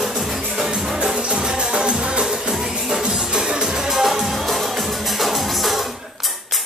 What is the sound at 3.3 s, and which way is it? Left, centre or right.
Music, right.